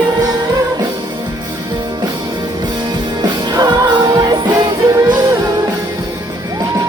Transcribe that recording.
Oh, yes I do.